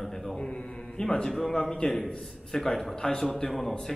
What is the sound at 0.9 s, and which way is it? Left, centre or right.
Speech, centre.